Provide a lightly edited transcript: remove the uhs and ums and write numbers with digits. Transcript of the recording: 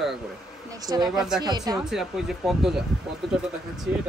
টাকা করে। তো এবার দেখাচ্ছি হচ্ছে আপু এই যে পদ্মজাটা দেখাচ্ছি। এটা।